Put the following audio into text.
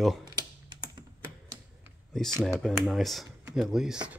These snap in nice, at least.